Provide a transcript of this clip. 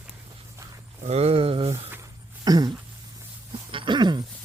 เออ